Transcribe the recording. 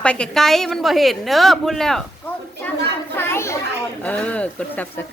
ไปไกลๆ มันบ่เห็น เออ พูดแล้ว กดซับสไครบ์ เออ กดซับส